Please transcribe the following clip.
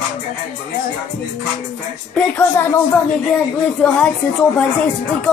Because I don't fucking care if your accents or my because.